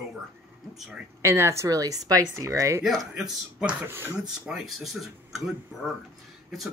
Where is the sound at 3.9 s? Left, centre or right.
Right.